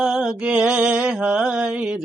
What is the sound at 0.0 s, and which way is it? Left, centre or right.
Mantra, centre.